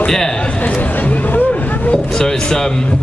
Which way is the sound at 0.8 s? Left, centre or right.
Left.